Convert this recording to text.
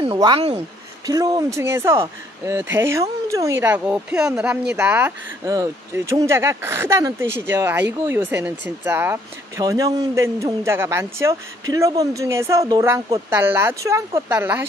왕 빌로봄 중에서 대형종이라고 표현을 합니다. 종자가 크다는 뜻이죠. 아이고, 요새는 진짜 변형된 종자가 많지요. 빌로봄 중에서 노란꽃 달라, 추황꽃 달라.